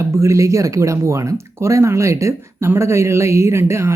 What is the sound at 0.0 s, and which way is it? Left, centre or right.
Speech, right.